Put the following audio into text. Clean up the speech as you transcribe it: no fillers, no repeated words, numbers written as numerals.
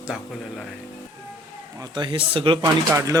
दाखवलेलं आहे. आता हे सगळं पाणी काढलं.